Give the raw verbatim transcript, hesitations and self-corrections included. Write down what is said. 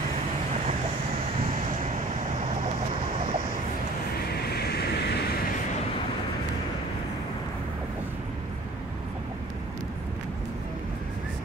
(no speech)